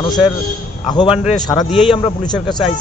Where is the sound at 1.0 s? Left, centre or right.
Centre.